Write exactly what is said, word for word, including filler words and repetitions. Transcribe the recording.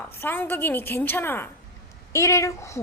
상극이니 괜찮아. 일 일 후.